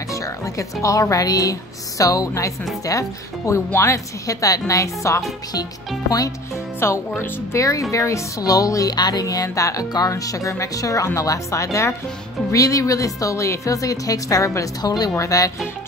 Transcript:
Mixture. Like, it's already so nice and stiff, but we want it to hit that nice soft peak point. So we're very, very slowly adding in that agar and sugar mixture on the left side there. Really, really slowly. It feels like it takes forever, but it's totally worth it.